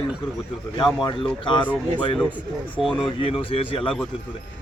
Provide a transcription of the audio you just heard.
ಯುವಕರಿಗೆ ಗೊತ್ತಿರ್ತದೆ. ಯಾವ ಮಾಡಲು, car, mobile, phone ಗೀನು ಸೇರಿಸಿ ಎಲ್ಲ ಗೊತ್ತಿರ್ತದೆ.